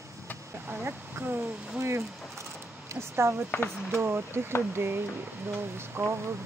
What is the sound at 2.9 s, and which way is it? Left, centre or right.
Speech, right.